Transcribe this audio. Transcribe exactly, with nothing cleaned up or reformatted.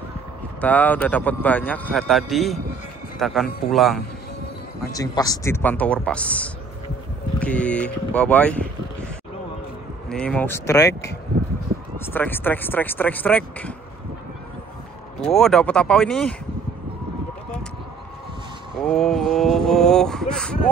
Kita udah dapat banyak hari tadi. Kita akan pulang. Mancing pas di depan tower pas. Oke, bye bye. Ini mau strike. Strike, strike, strike, strike, strike. Wow, dapat apa ini? Oh.